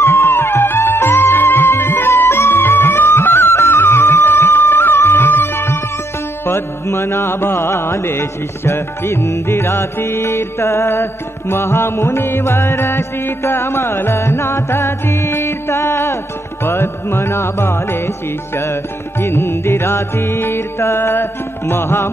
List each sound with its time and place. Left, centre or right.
0.0 s music: left